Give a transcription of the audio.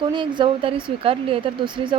कोणी एक जबाबदारी स्वीकारली आहे तर दुसरी.